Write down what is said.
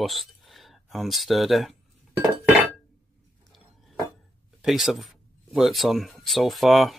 Robust and sturdy. Piece I've worked on so far.